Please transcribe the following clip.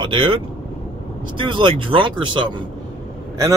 dude. This dude's like drunk or something. And